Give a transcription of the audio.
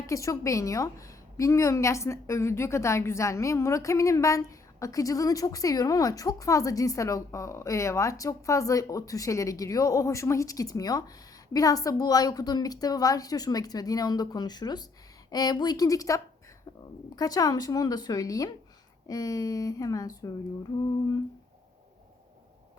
Herkes çok beğeniyor. Bilmiyorum gerçekten övüldüğü kadar güzel mi? Murakami'nin ben akıcılığını çok seviyorum ama çok fazla cinsel öğe var. Çok fazla o tür şeylere giriyor. O hoşuma hiç gitmiyor. Bilhassa bu ay okuduğum bir kitabı var. Hiç hoşuma gitmedi. Yine onu da konuşuruz. Bu ikinci kitap kaç almışım onu da söyleyeyim. Hemen söylüyorum.